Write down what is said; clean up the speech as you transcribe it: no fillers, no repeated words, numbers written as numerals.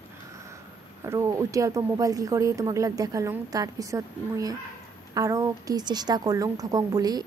আৰু উইটে অল্প মোবাইল কি করি তোমাক দেখালুম। তাৰপিছত মুই আরও কি চেষ্টা করলুম ঢোকং বুলি।